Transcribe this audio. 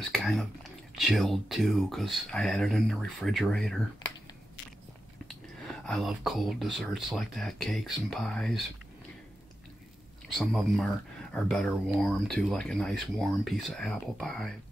It's kind of chilled too because I had it in the refrigerator. I love cold desserts like that, cakes and pies. Some of them are better warm too, like a nice warm piece of apple pie.